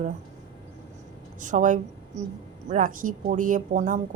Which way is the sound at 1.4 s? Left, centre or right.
Right.